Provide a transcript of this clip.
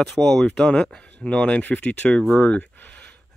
That's why we've done it. 1952 Roo.